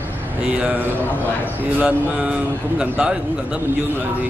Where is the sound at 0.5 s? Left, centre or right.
Centre.